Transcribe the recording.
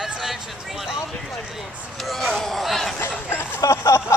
That's an extra 20.